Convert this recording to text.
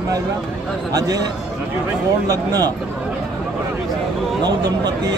આવ્યા. આજે 16 લગ્ન નવ દંપતી.